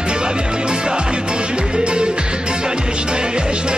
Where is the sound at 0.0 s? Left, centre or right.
Right.